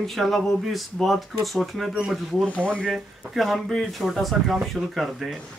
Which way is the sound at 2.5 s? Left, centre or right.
Left.